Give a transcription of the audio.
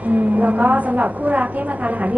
แล้วก็สำหรับคู่รักที่มาทานอาหารที่